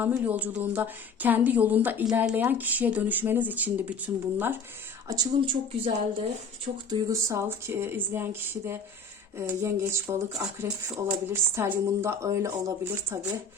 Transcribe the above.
Yolculuğunda kendi yolunda ilerleyen kişiye dönüşmeniz içindi bütün bunlar. Açılım çok güzeldi. Çok duygusal. İzleyen kişi de yengeç, balık, akrep olabilir. Stelyumunda öyle olabilir tabii.